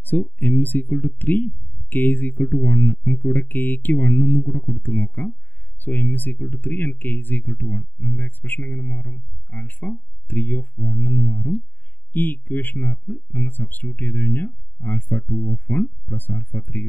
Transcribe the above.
So m is equal to 3, k is equal to 1. നമുക്കിവിടെ കെക്ക് 1 എന്നും കൂടെ കൊടുത്ത് നോക്കാം. So m is equal to 3 and k is equal to 1. നമ്മുടെ expression എങ്ങനെ മാറും? ആൽഫ 3 ഓഫ് 1 എന്ന് മാറും. ഈ ഇക്വേഷനകത്ത് നമ്മൾ സബ്സ്റ്റിറ്റ്യൂട്ട് ചെയ്ത് കഴിഞ്ഞാൽ alpha 2 of 1 plus alpha 3.